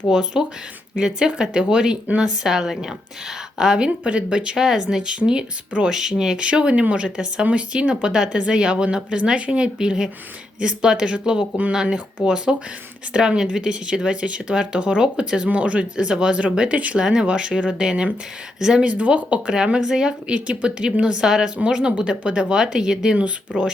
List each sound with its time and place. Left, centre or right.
0.1 s speech: centre
2.4 s speech: centre
4.0 s speech: right
4.5 s speech: centre
6.4 s speech: right
17.0 s speech: centre
18.8 s speech: right
19.5 s speech: right
20.1 s speech: right
21.2 s speech: centre